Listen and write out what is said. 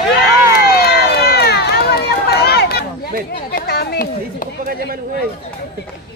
Awal yang baik. Tameng. Isi ko pagaja manu, weh.